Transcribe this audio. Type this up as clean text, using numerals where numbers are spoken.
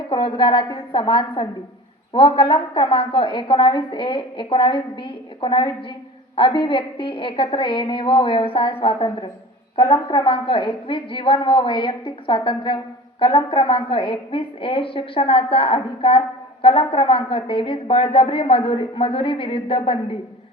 रोजगारातील समान संधी व कलम क्रमांक 19A, 19B, 19G अभिव्यक्ती, एकत्र येणे व व्यवसाय स्वातंत्र्य. कलम क्रमांक 21 जीवन व वैयक्तिक स्वातंत्र्य. कलम क्रमांक 21A शिक्षणाचा अधिकार. कलम क्रमांक 23 बळजबरी मजुरीविरुद्ध बंदी.